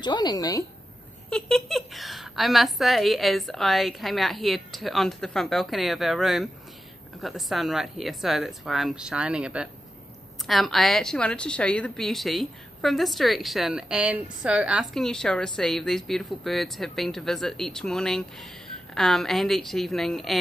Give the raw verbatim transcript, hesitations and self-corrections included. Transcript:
Joining me. I must say, as I came out here to, onto the front balcony of our room, I've got the sun right here, so that's why I'm shining a bit. Um, I actually wanted to show you the beauty from this direction, and so ask and you shall receive. These beautiful birds have been to visit each morning um, and each evening. And